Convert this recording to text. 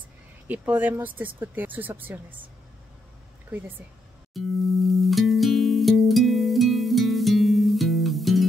y podemos discutir sus opciones. Cuídese.